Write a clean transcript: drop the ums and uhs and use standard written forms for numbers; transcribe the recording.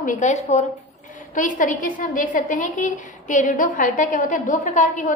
Megaspore. तो इस तरीके से हम देख सकते हैं कि टेरिडोफाइटा क्या होता है, दो प्रकार की होती।